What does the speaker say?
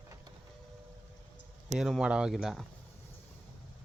ಏನೂ ಮಾಡೋ ಹಾಗಿಲ್ಲ.